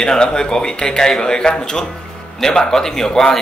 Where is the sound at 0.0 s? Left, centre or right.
Centre.